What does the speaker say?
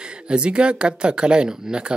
እዚህ ጋር ቀጥታ ከላይ ነው ነካ።